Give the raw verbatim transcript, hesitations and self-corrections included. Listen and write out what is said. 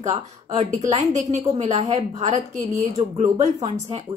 का डिक्लाइन देखने को मिला है भारत के लिए जो ग्लोबल फंड्स हैं।